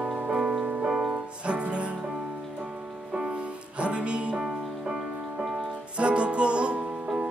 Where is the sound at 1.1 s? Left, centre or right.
Right.